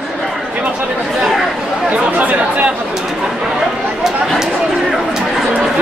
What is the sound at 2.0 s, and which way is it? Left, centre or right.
Speech, right.